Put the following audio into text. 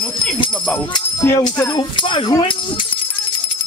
Yon ti gout m ap ba ou. Si ou pa jwenn.